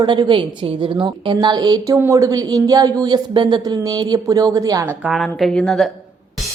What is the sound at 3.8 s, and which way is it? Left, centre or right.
Speech, right.